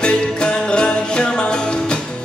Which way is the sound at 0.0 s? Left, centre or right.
Left.